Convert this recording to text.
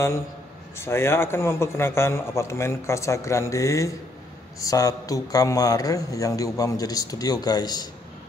Saya akan memperkenalkan apartemen Casagrande satu kamar yang diubah menjadi studio guys.